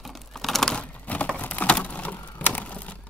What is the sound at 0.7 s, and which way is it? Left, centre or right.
Typing, centre.